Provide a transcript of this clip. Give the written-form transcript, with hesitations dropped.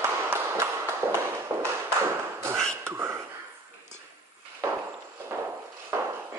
Да что ж.